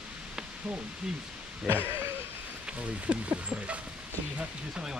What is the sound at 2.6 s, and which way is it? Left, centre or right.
Speech, right.